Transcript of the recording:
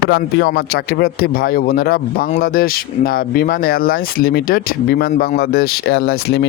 প্রাণপ্রিয় আমার চাকরিপ্রার্থী ভাই ও বোনেরা, বাংলাদেশ বিমান এয়ারলাইন্স লিমিটেড, বিমান বাংলাদেশ এয়ারলাইন্স।